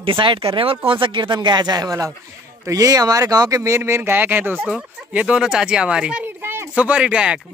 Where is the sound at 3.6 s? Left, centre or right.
Right.